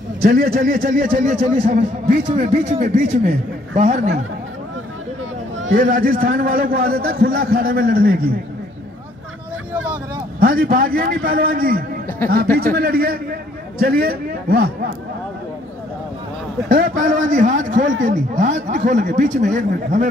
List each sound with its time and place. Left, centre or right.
0.2 s a man's voice: right
2.8 s speech: right
3.7 s speech: right
5.8 s a man's voice: right
10.4 s a man's voice: right
16.6 s a man's voice: right